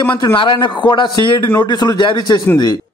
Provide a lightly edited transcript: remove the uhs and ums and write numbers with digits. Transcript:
మంత్రి నారాయణకు కూడా సిఐడి నోటీసులు జారీ చేసింది.